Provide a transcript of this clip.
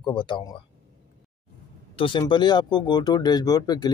आपको बताऊंगा। तो सिंपली आपको go to dashboard पे क्लिक।